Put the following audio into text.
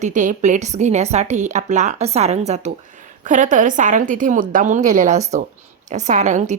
तिथे प्लेट्स घेण्यासाठी आपला सारंग जातो. खरं तर सारंग तिथे मुद्दामून गेलेला असतो. सारंग.